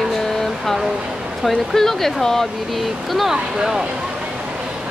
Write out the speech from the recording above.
저희는 클룩에서 미리 끊어왔고요.